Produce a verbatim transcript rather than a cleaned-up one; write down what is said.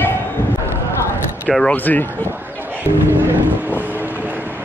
Go Robsy.